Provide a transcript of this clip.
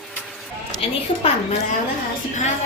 อันนี้คือปั่นมาแล้วนะคะ 15